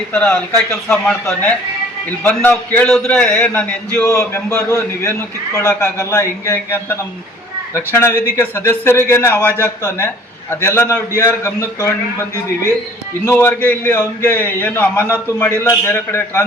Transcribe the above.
ಈ ತರ ಅಲ್ಕ ಕೆಲಸ ಮಾಡ್ತಾನೆ. ಇಲ್ಲಿ ಬಂದು ನಾವು ಕೇಳಿದ್ರೆ, ನಾನು NGO member, ನೀವೇನು ಕಿತ್ಕೊಳ್ಳೋಕ್ಕಾಗಲ್ಲ, ಹಿಂಗೆ ಹಿಂಗೆ ಅಂತ ನಮ್ಮ ರಕ್ಷಣಾ ವೇದಿಕೆ ಸದಸ್ಯರಿಗೇನೆ ಅವಾಜ್ ಆಗ್ತಾನೆ. ಅದೆಲ್ಲ ನಾವು DR ಗಮನಕ್ಕೆ ತಗೊಂಡು ಬಂದಿದ್ದೀವಿ. ಇನ್ನೂವರೆಗೆ ಇಲ್ಲಿ ಅವನಿಗೆ ಏನು ಅಮಾನತು ಮಾಡಿಲ್ಲ, ಬೇರೆ ಕಡೆ.